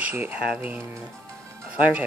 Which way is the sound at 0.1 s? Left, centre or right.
Right.